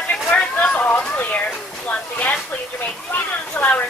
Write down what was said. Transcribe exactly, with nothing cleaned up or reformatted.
Words of all clear. Once again, please remain seated until our